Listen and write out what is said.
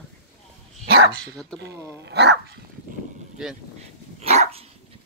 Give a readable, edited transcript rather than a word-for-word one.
Sasha got the ball. Again.